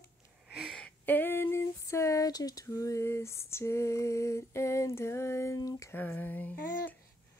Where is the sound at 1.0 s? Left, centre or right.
Left.